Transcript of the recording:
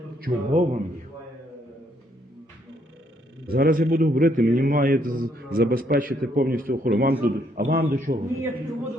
Чого вам їх? Зараз я буду говорити, мені має забезпечити повністю охорону. Вам тут, а вам до чого? Ні, я тобі говорю.